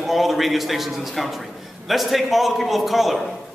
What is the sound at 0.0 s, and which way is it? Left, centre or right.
A man's voice, centre.